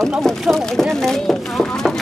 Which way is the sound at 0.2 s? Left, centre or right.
Centre.